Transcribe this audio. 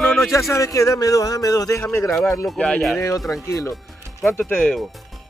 No, ya sabes que dame dos, déjame grabarlo con mi video tranquilo. ¿Cuánto te debo?